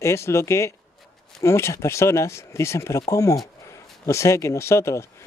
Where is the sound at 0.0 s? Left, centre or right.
Left.